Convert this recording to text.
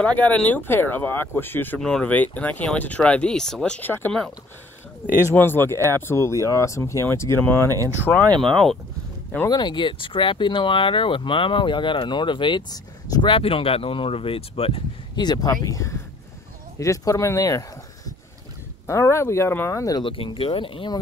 But I got a new pair of aqua shoes from NORTIV 8, and I can't wait to try these, so let's check them out. These ones look absolutely awesome. Can't wait to get them on and try them out. And we're gonna get Scrappy in the water with Mama. We all got our NORTIV 8s. Scrappy don't got no NORTIV 8s, but he's a puppy. You just put them in there. All right, we got them on. They're looking good, and we're